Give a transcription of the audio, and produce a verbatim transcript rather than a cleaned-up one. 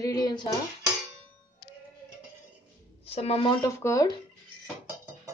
Ingredients are some amount of curd.